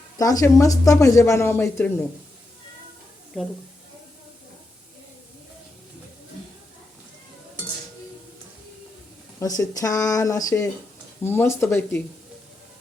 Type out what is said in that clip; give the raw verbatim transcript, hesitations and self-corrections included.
तर असे मस्त भजे बनवा मैत्रिणींनो. असे छान असे मस्तपैकी.